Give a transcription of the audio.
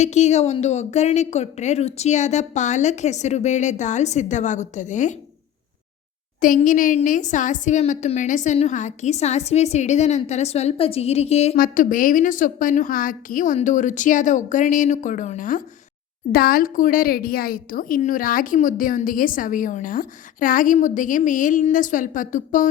ಇದಕ್ಕೀಗ ಒಂದು ಒಗ್ಗರಣೆ ಕೊಟ್ಟರೆ ರುಚಿಯಾದ ಪಾಲಕ್ ಹೆಸರುಬೇಳೆ ದಾಲ್ ಸಿದ್ಧವಾಗುತ್ತದೆ. ತೆಂಗಿನ ಎಣ್ಣೆ, ಸಾಸಿವೆ ಮತ್ತು ಮೆಣಸನ್ನು ಹಾಕಿ ಸಾಸಿವೆ ಸಿಡಿದ ನಂತರ ಸ್ವಲ್ಪ ಜೀರಿಗೆ ಮತ್ತು ಬೇವಿನ ಸೊಪ್ಪನ್ನು ಹಾಕಿ ಒಂದು ರುಚಿಯಾದ ಒಗ್ಗರಣೆಯನ್ನು ಕೊಡೋಣ. ದಾಲ್ ಕೂಡ ರೆಡಿಯಾಯಿತು. ಇನ್ನು ರಾಗಿ ಮುದ್ದೆಯೊಂದಿಗೆ ಸವಿಯೋಣ. ರಾಗಿ ಮುದ್ದೆಗೆ ಮೇಲಿಂದ ಸ್ವಲ್ಪ ತುಪ್ಪವನ್ನು.